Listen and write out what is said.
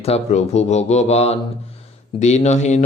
প্রভু ভগবান। দীনহীন।